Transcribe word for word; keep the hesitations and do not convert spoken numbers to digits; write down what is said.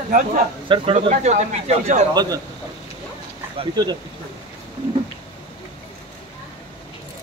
Sir थोड़ा पीछे होते, पीछे होते, बस बस पीछे हो जा, पीछे।